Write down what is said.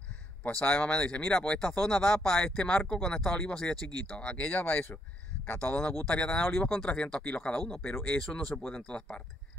Pues sabe más o menos, dice, mira, pues esta zona da para este marco con estos olivos así de chiquitos, aquella va eso. Que a todos nos gustaría tener olivos con 300 kilos cada uno, pero eso no se puede en todas partes.